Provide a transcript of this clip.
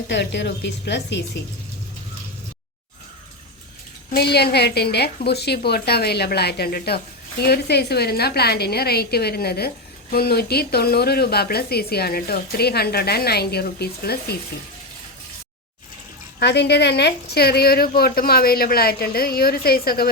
₹30 plus CC. Million ഹേർട്ടിന്റെ bushy pot available ആയിട്ടുണ്ട് കേട്ടോ. ഈ ഒരു സൈസ് വരുന്ന പ്ലാന്റിന് റേറ്റ് വരുന്നത് 390 രൂപ പ്ലസ് CC ആണ് കേട്ടോ. ₹390 plus CC. അതിന്റെ തന്നെ ചെറിയൊരു പോട്ടും അവൈലബിൾ ആയിട്ടുണ്ട്. ഈ ഒരു സൈസൊക്കെ.